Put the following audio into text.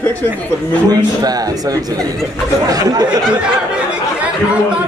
Pictures of Tweet. Fast. Send them to me.